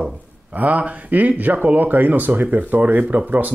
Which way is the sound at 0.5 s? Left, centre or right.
Right.